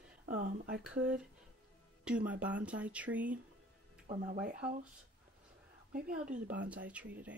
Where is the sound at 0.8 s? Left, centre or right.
Centre.